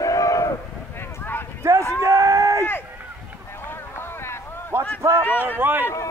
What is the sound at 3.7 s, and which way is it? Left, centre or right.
Boat, left.